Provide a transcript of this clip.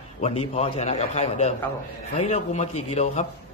วันนี้พอชนะกับค่ายเหมือนเดิม ครับผม ไฟต์เราคุมมากี่กิโลครับ